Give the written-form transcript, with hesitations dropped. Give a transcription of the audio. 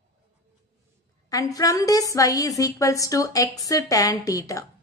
And from this y is equals to x tan theta.